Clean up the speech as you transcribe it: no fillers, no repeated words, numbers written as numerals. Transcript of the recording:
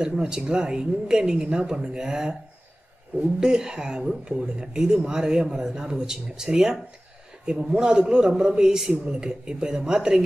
இருக்குன்னு வச்சுங்களா. இங்கே நீங்கள் என்ன பண்ணுங்க, வுட் have போடுங்க. இது மாறவே மாறாது, ஞாபகம் வச்சுங்க. சரியா? இப்போ மூணாவது க்ளூ ரொம்ப ரொம்ப ஈஸி உங்களுக்கு. இப்போ இதை மாத்துறீங்க.